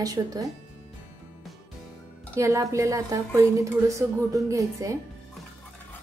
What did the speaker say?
Mash होतोय. याला आपल्याला आता पळीने थोडंसं घोटून घ्यायचंय.